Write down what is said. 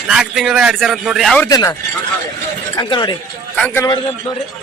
4 ತಿಂಗಳದಾಗ ಆಡ್ಸ್ಯಾರ ಅಂತ ನೋಡ್ರಿ. ಯಾವ್ದನ? ಕಂಕನವಾಡಿ. ಕಂಕನವಾಡಿ ಅಂತ ನೋಡ್ರಿ.